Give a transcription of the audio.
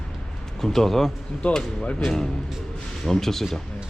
금 떠서? 금 떠가지고 RPM. 엄청 세죠. 네.